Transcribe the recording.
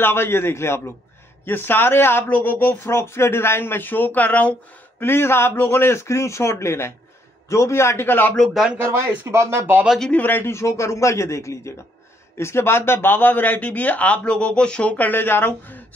अलावा ये देख लें आप लोग, ये सारे आप लोगों को फ्रॉक्स के डिजाइन में शो कर रहा हूं। प्लीज आप लोगों ने स्क्रीनशॉट लेना है, जो भी आर्टिकल आप लोग डन करवाएं। इसके बाद मैं बाबा की भी वैरायटी शो करूंगा, ये देख लीजिएगा। इसके बाद मैं बाबा वैरायटी भी आप लोगों को शो करने जा रहा हूं।